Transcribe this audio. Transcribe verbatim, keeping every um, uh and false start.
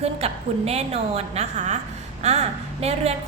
ขึ้นกับคุณแน่นอนนะคะอ่าในเรือน